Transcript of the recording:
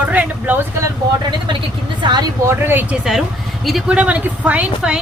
And blouse colour border అనేది మనకి కింద సారీ బార్డర్ గా ఇచ్చేసారు. ఇది కూడా మనకి ఫైన్ ఫైన్.